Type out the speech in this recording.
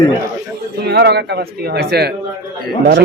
তুমি হরো কাকা, 5 টাকা। আচ্ছা।